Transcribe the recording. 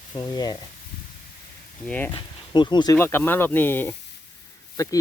ฮูแย่ แย่ ฮู้สึกว่ากลับมารอบนี้ ตะกี้